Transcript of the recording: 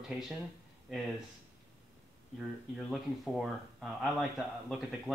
Rotation is you're looking for, I like to look at the